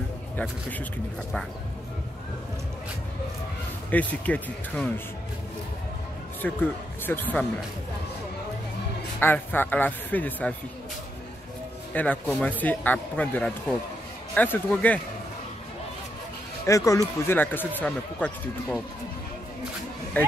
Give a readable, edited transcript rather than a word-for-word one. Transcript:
Il y a quelque chose qui ne va pas. Et ce qui est étrange, c'est que cette femme-là, à la fin de sa vie, elle a commencé à prendre de la drogue. Elle se droguait. Et quand on lui posait la question de savoir, mais pourquoi tu te drogues? Elle